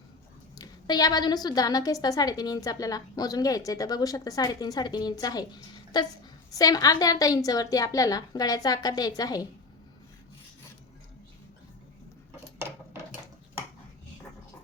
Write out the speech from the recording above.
तर या बाजूने सुद्धा न खेचता 3.5 इंच आपल्याला मोजून घ्यायचं आहे. तर बघू शकता 3.5 3.5 इंच आहे. तर सेम अर्ध्या अर्ध्या इंचवरती आपल्याला गळ्याचा आकार द्यायचा आहे.